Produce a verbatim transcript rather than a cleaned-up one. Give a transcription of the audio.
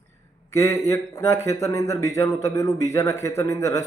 કે એકના ખેતરની અંદર બીજાનું તબેલું, બીજાના ખેતરની અંદર.